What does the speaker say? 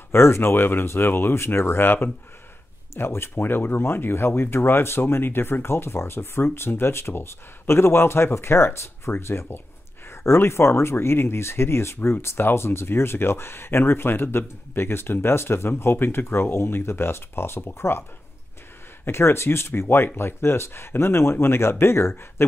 There's no evidence that evolution ever happened. At which point I would remind you how we've derived so many different cultivars of fruits and vegetables. Look at the wild type of carrots, for example. Early farmers were eating these hideous roots thousands of years ago and replanted the biggest and best of them, hoping to grow only the best possible crop. And carrots used to be white like this, and then when they got bigger, they